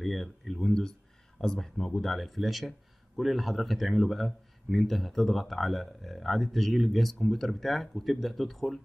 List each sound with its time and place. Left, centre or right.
0.0 s speech: centre